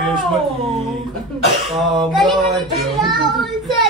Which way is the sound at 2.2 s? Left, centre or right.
Centre.